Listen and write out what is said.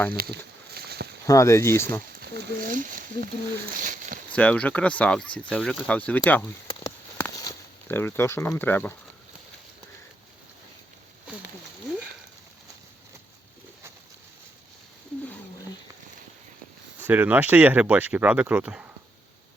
Файно тут. А, де дійсно. Один, до другий. Це вже красавці, це вже красавці. Витягуй. Це вже те, що нам треба. Один. Другий. Все одно ще є грибочки, правда круто?